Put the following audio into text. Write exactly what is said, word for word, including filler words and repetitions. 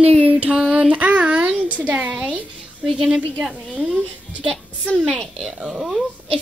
Newton, and today we're going to be going to get some mail. If